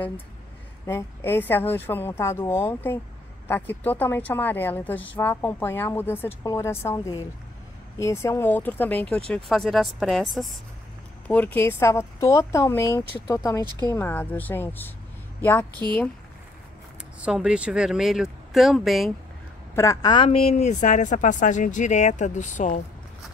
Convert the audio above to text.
Né? Esse arranjo foi montado ontem, tá aqui totalmente amarelo, então a gente vai acompanhar a mudança de coloração dele. E esse é um outro também que eu tive que fazer às pressas, porque estava totalmente, totalmente queimado, gente. E aqui, sombrite vermelho também, para amenizar essa passagem direta do sol.